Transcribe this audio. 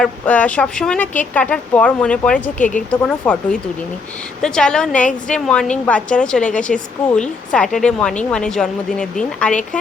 সবসময় না কেক কাটার পর মনে পড়ে যে কেকের তো কোনো ফটোই তুলিনি। তো চলো, next day morning বাচ্চারা চলে গেছে school, Saturday morning মানে জন্মদিনের দিন। আর এখানে।